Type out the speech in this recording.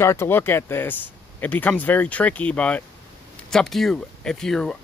Start to look at this, it becomes very tricky, but it's up to you. If you